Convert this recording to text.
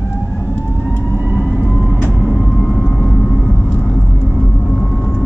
(no speech)